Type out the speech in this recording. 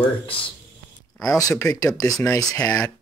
Works. I also picked up this nice hat.